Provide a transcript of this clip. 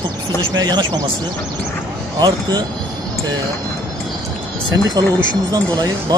Toplu sözleşmeye yanaşmaması artı sendikalı oluşumuzdan dolayı.